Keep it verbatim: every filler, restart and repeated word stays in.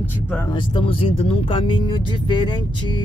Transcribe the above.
Nós estamos indo num caminho diferente.